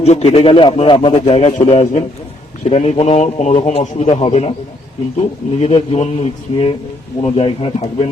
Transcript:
কেটে গেলে আপনারা আপনাদের জায়গায় চলে আসবেন, সেটা নিয়ে কোনো রকম অসুবিধা হবে না। কিন্তু নিজেদের জীবন রিস্ক নিয়ে কোনো জায়গায় থাকবেন।